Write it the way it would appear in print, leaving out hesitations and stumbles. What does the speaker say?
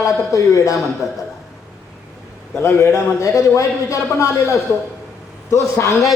आला तर तो वेडा म्हणतात त्याला, त्याला वेडा म्हणतात. एखादी वाईट विचार पण आलेला असतो, तो सांगायचा.